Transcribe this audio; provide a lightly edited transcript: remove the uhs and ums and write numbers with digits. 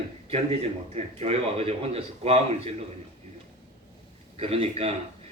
견디지 못해. 교회 와가지고 혼자서 고함을 질러 그냥. 그러니까.